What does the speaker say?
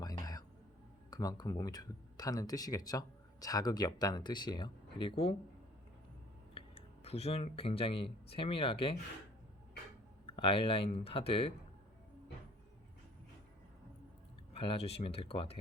많이 나요. 그만큼 몸이 좋다는 뜻이겠죠? 자극이 없다는 뜻이에요. 그리고 붓은 굉장히 세밀하게 아이라인 하듯 발라주시면 될 것 같아요.